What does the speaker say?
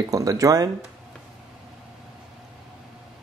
Click on the join.